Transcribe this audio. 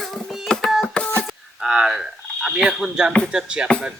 আর আমি এখন জানতে চাচ্ছি আপনার।